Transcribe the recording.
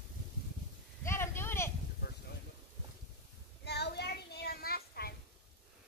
Dad, I'm doing it. Your first snow angel? No, we already made one last time.